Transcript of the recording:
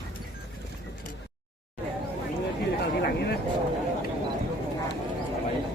ที่หลังนี้นะ